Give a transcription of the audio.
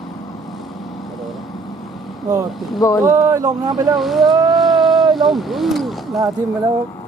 โอ้ บน เอ้ยลงน้ำไปแล้วเอ้ยลง หน้าทิ่มไปแล้ว